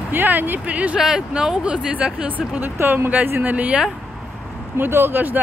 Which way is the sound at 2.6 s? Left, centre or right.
Right.